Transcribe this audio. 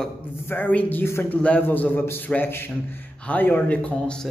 Very different levels of abstraction, high order concepts.